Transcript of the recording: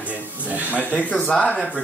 Mas tem que usar, né?